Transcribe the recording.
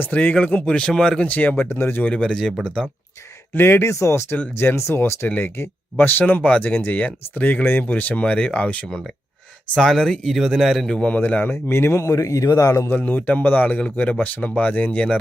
സ്ത്രീകൾക്കും പുരുഷന്മാർക്കും ചെയ്യാൻ പറ്റുന്നൊരു ജോലി പരിചയപ്പെടുത്താം. Ladies hostel, gents ഹോസ്റ്റലിലേക്ക് ഭക്ഷണം പാചകം ചെയ്യാൻ സ്ത്രീകളെയും പുരുഷന്മാരെയും ആവശ്യമുണ്ട്. സാലറി 20,000 രൂപ മുതലാണ്. മിനിമം ഒരു 20 ആൾ മുതൽ 150 ആളുകൾക്ക് വരെ ഭക്ഷണം പാചകം ചെയ്യാൻ.